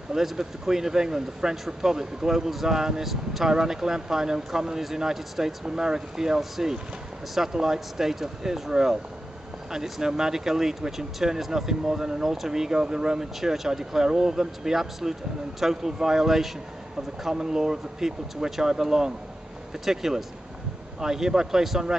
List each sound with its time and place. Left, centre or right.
0.1 s speech: centre